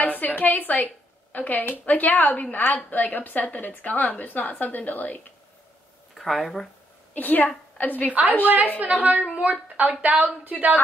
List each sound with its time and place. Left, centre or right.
0.0 s a woman's voice: left
6.1 s speech: centre
7.2 s a woman's voice: left
8.1 s a woman's voice: right